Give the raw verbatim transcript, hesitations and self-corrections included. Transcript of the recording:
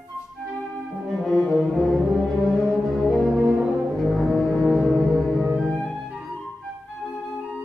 (no speech)